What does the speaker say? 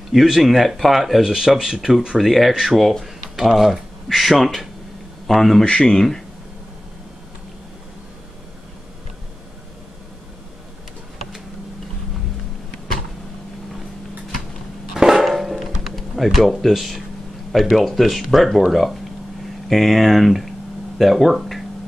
Using that pot as a substitute for the actual shunt on the machine. I built this breadboard up, and that worked.